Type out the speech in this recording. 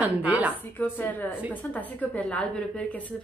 Candela. Fantastico per l'albero, perché sono